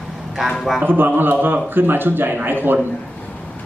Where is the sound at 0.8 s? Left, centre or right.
Right.